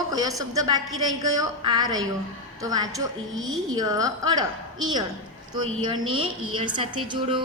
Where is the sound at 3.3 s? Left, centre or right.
Right.